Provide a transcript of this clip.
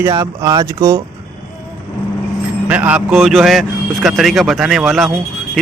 आप आज को मैं आपको जो है उसका तरीका बताने वाला हूँ।